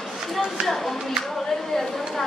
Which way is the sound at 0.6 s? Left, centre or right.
Centre.